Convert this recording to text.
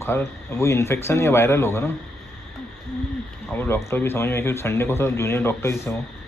बुखार वो इन्फेक्शन या वायरल होगा ना। हाँ, वो डॉक्टर भी समझ में, क्योंकि संडे को सब जूनियर डॉक्टर ही से वो।